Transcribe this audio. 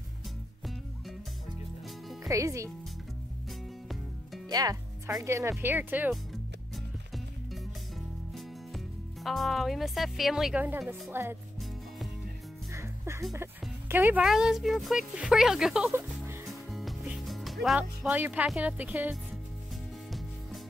Crazy. Yeah, it's hard getting up here too. Oh, we missed that family going down the sleds. Can we borrow those real quick before y'all go? While you're packing up the kids.